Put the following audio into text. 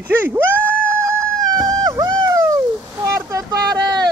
Și foarte tare!